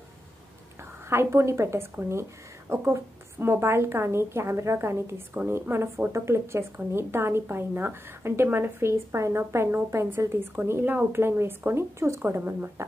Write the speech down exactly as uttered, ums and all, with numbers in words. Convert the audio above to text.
హైపోని పెట్టేసుకొని ఒక మొబైల్ కానీ కెమెరా కానీ తీసుకొని మన ఫోటో క్లిక్ చేసుకొని దానిపైన అంటే మన ఫేస్ పైన పెన్ను పెన్సిల్ తీసుకొని ఇలా అవుట్లైన్ వేసుకొని చూసుకోవడం అనమాట.